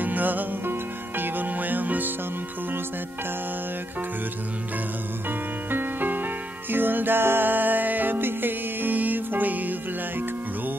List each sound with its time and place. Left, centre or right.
0.0 s music: right
5.7 s music: right